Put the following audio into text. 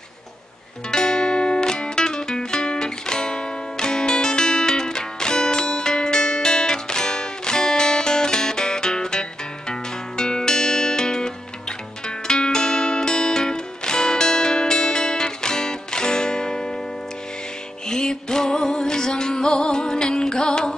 He bores a morning call.